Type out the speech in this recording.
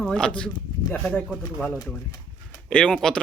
হয়, ততটুকু দেখা যায় কতটুকু ভালো হতে পারে। এরকম কতটা।